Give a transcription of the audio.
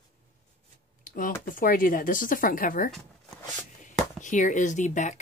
Well, before I do that, this is the front cover. Here is the back